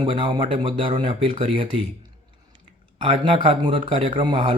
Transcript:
બનાવવા માટે મતદારોને અપીલ કરી હતી. આજના ખાતમુહૂર્ત કાર્યક્રમમાં.